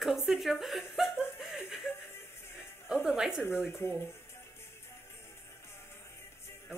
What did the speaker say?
Syndrome. Oh, the lights are really cool. I